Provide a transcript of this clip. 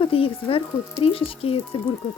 Їх зверху трішечки цибулькою.